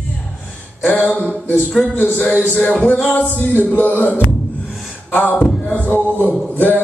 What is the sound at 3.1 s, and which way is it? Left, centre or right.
Music, left.